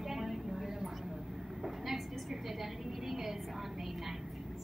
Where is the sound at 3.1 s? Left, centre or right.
Centre.